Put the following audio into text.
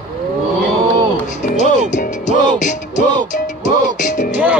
Uou, uou, uou, uou, uou.